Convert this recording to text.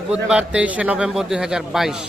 বুধবার 23শে নভেম্বর 2022।